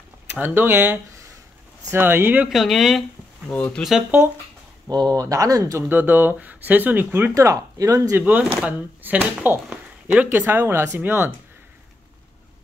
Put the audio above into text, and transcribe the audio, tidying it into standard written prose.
안동에 자 200평에 뭐 두세 포, 뭐 나는 좀 더 세순이 굵더라 이런 집은 한 세네 포 이렇게 사용을 하시면.